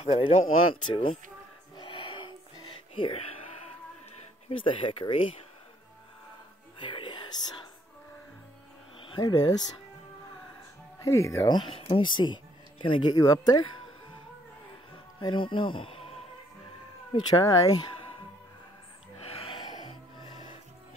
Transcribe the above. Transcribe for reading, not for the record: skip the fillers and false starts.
But I don't want to. Here. Here's the hickory. There it is. There it is. Here you go. Let me see. Can I get you up there? I don't know. Let me try.